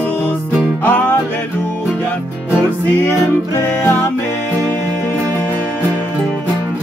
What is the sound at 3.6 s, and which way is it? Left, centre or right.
Music, left.